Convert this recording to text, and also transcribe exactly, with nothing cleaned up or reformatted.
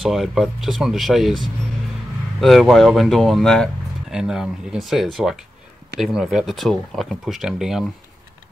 Side, but just wanted to show you the way I've been doing that, and um, you can see it's like even without the tool I can push them down.